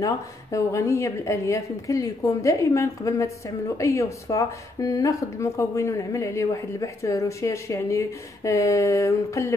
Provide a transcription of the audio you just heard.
وغنيه بالالياف. يمكن لكم دائما قبل ما تستعملوا اي وصفه ناخذ المكون ونعمل عليه واحد البحث recherche، يعني ونقلب.